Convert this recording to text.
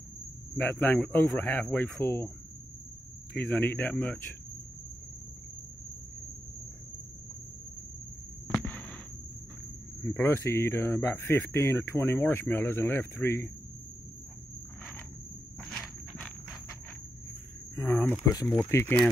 That thing was over halfway full. He's gonna eat that much. And plus he eat about 15 or 20 marshmallows and left 3. I'm gonna put some more pecans.